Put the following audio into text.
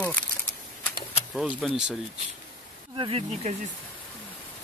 Просьба не сорить. За вид неказистый.